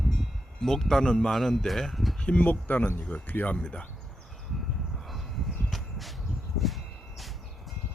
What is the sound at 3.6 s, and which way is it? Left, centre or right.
Speech, left.